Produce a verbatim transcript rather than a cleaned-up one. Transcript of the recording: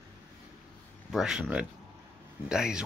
Brushing the day's.